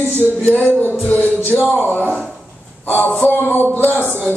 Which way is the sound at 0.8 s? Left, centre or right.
Left.